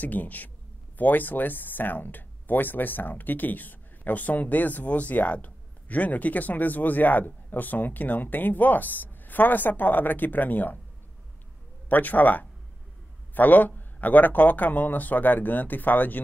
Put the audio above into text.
Seguinte, voiceless sound. Voiceless sound. O que que é isso? É o som desvozeado. Júnior, o que que é som desvozeado? É o som que não tem voz. Fala essa palavra aqui para mim, ó. Pode falar. Falou? Agora coloca a mão na sua garganta e fala de